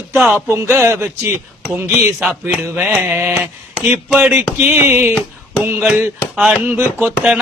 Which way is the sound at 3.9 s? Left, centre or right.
Centre.